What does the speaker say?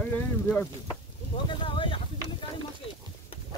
ওই হাফিজুলের গাড়ি।